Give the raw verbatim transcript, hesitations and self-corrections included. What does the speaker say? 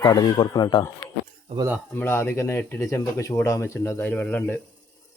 തടവി കൊടുക്കണം കേട്ടോ. അപ്പോൾ അതാ നമ്മൾ ആദ്യം തന്നെ എട്ടില് ചെമ്പൊക്കെ ചൂടാൻ വെച്ചിട്ടുണ്ട്. അതിൽ വെള്ളമുണ്ട്.